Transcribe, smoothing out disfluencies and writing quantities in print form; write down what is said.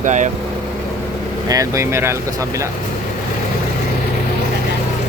Tayo. Ayan po yung Meralco sa kabila.